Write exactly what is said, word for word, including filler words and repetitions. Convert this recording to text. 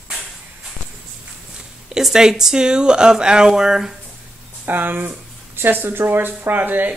It's day two of our um, chest of drawers project.